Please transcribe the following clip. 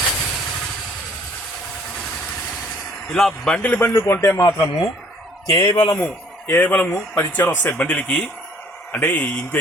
ఇలా బండిలు బండిలు కొంటే మాత్రము కేవలము 10 చీర వస్తాయి బండిలకి. అంటే ఇంకా.